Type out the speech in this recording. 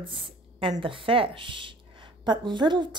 And the fish. But little